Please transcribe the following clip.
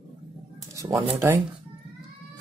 So one more time.